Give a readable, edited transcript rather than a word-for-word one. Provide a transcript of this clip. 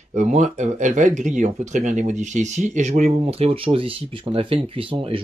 moins elle va être grillée. On peut très bien les modifier ici. Et je voulais vous montrer autre chose ici, puisqu'on a fait une cuisson et je